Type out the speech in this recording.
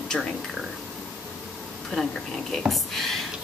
Drink or put on your pancakes.